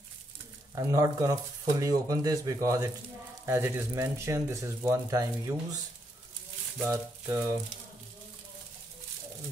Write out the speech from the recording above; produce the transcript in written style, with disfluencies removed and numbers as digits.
I'm not gonna fully open this because as it is mentioned, this is one-time use, but